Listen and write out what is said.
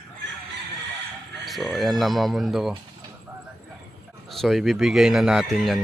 So ayan na mga mundo ko. So ibibigay na natin yan.